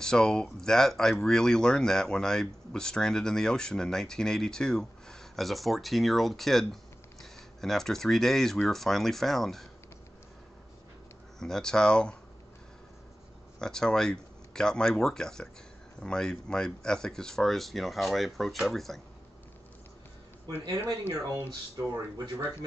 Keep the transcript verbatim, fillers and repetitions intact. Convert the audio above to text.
So that I really learned that when I was stranded in the ocean in nineteen eighty-two as a fourteen-year-old kid. And after three days, we were finally found. And that's how, that's how I got my work ethic, my, my ethic as far as, you know, how I approach everything. When animating your own story, would you recommend